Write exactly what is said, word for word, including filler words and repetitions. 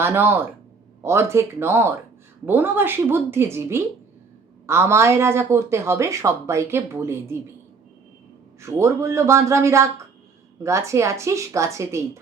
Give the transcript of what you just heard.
বানর, অর্ধেক নর, বনবাসী বুদ্ধিজীবী, আমায় রাজা করতে হবে সব্বাইকে বলে দিবি। শুয়োর বলল, বাঁদরামি রাখ, গাছে আছিস গাছেতেই।